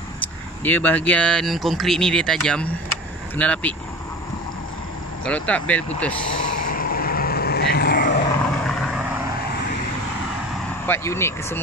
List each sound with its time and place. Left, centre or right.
0.7 s speech: centre
5.2 s speech: centre
6.3 s vehicle: left
10.9 s speech: centre